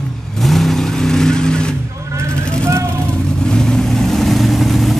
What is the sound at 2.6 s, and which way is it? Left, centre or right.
Vehicle, right.